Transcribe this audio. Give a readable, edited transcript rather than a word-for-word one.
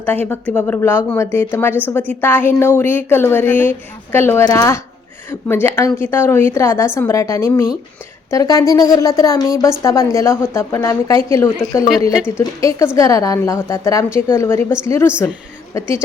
आहे भक्तिबाबर ब्लॉगमध्ये. तर माझ्यासोबत इथं आहे नवरी, कलवरी, कलवरा, म्हणजे अंकिता, रोहित, राधा, सम्राट आणि मी. तर गांधीनगरला तर आम्ही बस्ता बांधलेला होता, पण आम्ही काय केलं होतं, कलवरीला तिथून एकच गरारा आणला होता. तर आमची कलवरी बसली रुसून. मग तिच्या.